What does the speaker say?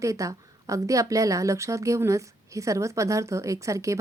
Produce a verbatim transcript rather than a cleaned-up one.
देता अगदी आपल्याला लक्षात घेऊनच हे सर्वच पदार्थ एकसारखे.